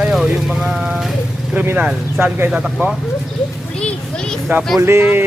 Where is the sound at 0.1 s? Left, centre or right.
Centre.